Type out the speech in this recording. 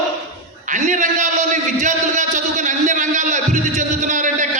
అన్ని రంగాల్లోని విద్యార్థులుగా చదువుకుని అన్ని రంగాల్లో అభివృద్ధి చెందుతున్నారంటే.